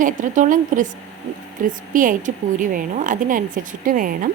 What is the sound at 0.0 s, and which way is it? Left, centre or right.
A woman's voice, right.